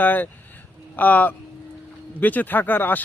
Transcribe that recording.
বেঁচে থাকার আশা।